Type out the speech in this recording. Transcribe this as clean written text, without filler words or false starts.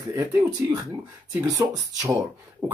ال RT وتيخدموا تيجلسوا 6 شهور.